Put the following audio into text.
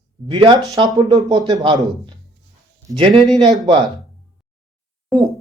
বিরাট সাফল্যের পথে ভারত। জেনে নিন একবার।